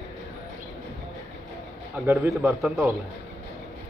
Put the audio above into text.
آ گڑوی تے برتن دھو لے۔